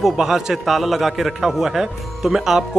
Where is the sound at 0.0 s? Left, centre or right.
Centre.